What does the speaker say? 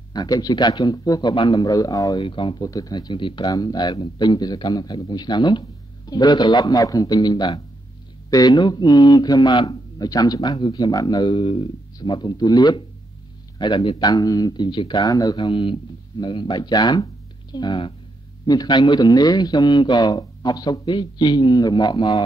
អគ្គបញ្ជាការជាន់ខ្ពស់ក៏បានតម្រូវឲ្យកងពលតូចថ្នាក់ជាងទី5ដែលបំពេញបេសកកម្មនៅខេត្តកំពង់ឆ្នាំងនោះវិលត្រឡប់មកភ្នំពេញវិញបាទ។ ពេលនោះខ្ញុំបាទចាំច្បាស់គឺខ្ញុំបាទនៅសមុទ្រភូមិទូលាប ហើយដែលមានតាំងទីបញ្ជាការនៅខាងនៅបែកចាន។ មានថ្ងៃមួយទំនេរខ្ញុំក៏អបសុកពេកជិះរមាក់មក។